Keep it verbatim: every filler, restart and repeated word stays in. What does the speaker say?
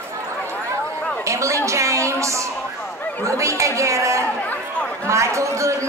Emily James, Ruby Aguera, Michael Gooden.